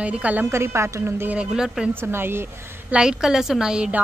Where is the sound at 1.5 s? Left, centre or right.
Centre.